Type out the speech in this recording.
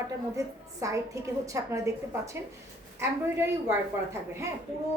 মধ্যে সাইড থেকে হচ্ছে আপনারা দেখতে পাচ্ছেন এমব্রয়ডারি ওয়ার্ক করা থাকবে। হ্যাঁ, পুরো।